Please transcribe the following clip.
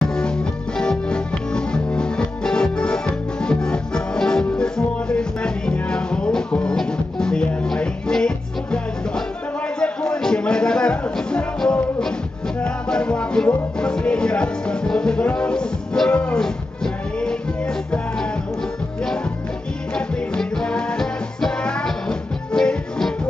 Ты смотришь на меня в упор, я твоих не испугаюсь глаз. Давай закончим этот разговор, оборвав его в последний раз. Послушай, брось, брось, жалеть не стану. Я таких, как ты, всегда достану. Ты.